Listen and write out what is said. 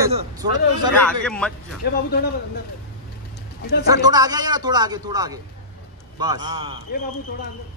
थोड़ा सर, आगे मत। ये बाबू थोड़ा अंदर। सर थोड़ा आगे आइए ना, थोड़ा आगे, थोड़ा आगे, बस। ये बाबू थोड़ा अंदर।